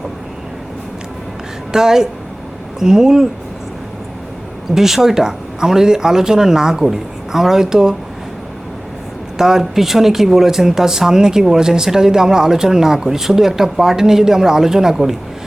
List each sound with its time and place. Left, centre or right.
1.7 s speech: centre
4.7 s speech: centre
9.4 s speech: centre